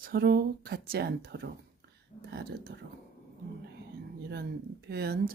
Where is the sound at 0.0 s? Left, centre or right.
Right.